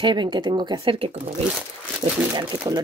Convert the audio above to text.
Heaven que tengo que hacer, que como veis, pues mirad qué color.